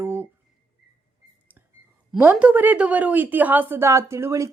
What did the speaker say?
ಮುಂದುವರೆದವರು ಇತಿಹಾಸದ ತಿಳುವಳಿಕೆ.